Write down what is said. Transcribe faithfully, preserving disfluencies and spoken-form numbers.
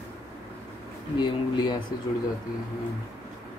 ये उंगलियां ऐसे जुड़ जाती हैं।